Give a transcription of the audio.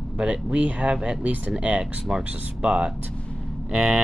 But we have at least an X marks a spot.